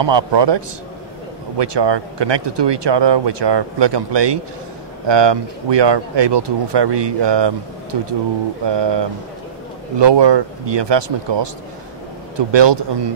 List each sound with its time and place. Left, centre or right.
0.0 s speech: right